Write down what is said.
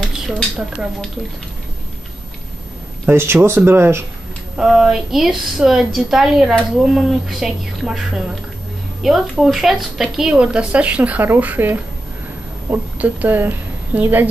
Все так работает. А из чего собираешь? Из деталей разломанных всяких машинок. И вот получаются такие вот достаточно хорошие. Вот это.